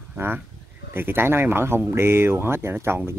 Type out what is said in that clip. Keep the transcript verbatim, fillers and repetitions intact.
Đó. Thì cái trái nó mới mở không đều hết và nó tròn được.